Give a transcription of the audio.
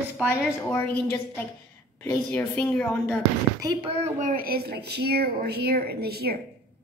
Spiders, or you can just like place your finger on the piece of paper where it is, like here or here and here.